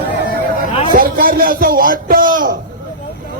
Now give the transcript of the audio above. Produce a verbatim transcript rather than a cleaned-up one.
सरकारने असं वाटतं.